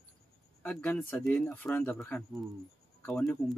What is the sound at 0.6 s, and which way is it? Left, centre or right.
Speech, centre.